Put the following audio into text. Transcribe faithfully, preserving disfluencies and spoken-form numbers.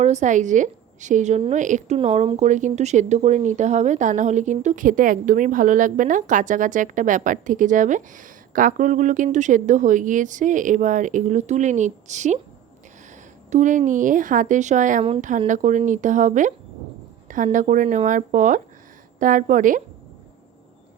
সাইজের, সেই জন্য একটু নরম করে কিন্তু সেদ্ধ করে নিতে হবে, তা না হলে কিন্তু খেতে একদমই ভালো লাগবে না, কাঁচা কাঁচা একটা ব্যাপার থেকে যাবে। কাঁকরোলগুলো কিন্তু সেদ্ধ হয়ে গিয়েছে, এবার এগুলো তুলে নিচ্ছি। তুলে নিয়ে হাতে সয় এমন ঠান্ডা করে নিতে হবে। ঠান্ডা করে নেওয়ার পর তারপরে।